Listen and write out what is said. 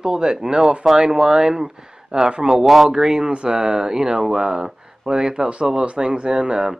That know a fine wine from a Walgreens, what do they sell those things in?